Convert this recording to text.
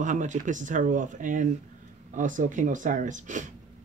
How much it pisses her off, and also King Osiris.